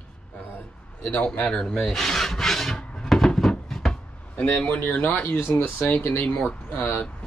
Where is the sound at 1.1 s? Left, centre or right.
Left.